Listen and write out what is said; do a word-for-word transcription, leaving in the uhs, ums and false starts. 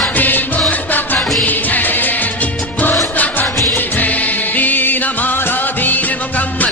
दीन हमारा दीन मुकम्मल।